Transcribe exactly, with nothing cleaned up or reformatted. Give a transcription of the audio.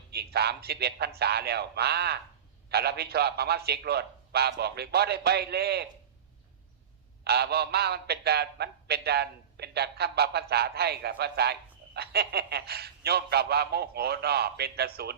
อีกสามสิบเอ็ดพรรษาแล้วมาถ้ารับผิดชอบมามาสิกรถว่าบอกเลยบ่ได้ใบเลข อ่าบ่มามันเป็นแต่มันเป็นแต่เป็นแต่คำว่าภาษาไทยกับภาษา โยมกับว่าโมโหเนาะเป็นแต่ศูนย์